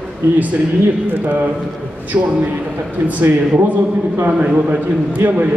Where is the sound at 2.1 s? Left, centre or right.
Right.